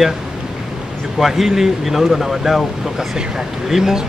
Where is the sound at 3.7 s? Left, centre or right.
Centre.